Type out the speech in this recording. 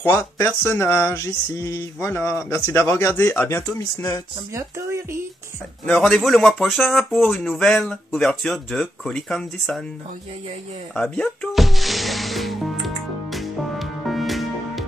Trois personnages ici, voilà. Merci d'avoir regardé. À bientôt, Miss Nuts. À bientôt, Eric. Rendez-vous le mois prochain pour une nouvelle ouverture de Colis Candy-san. Oh yeah. À bientôt.